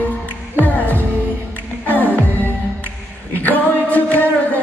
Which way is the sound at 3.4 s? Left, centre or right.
Left.